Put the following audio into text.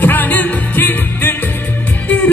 가는 길을.